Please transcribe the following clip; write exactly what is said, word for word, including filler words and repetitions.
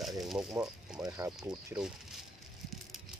ដាក់រៀងមុខមកកុំឲ្យហើបគូតជ្រុះ។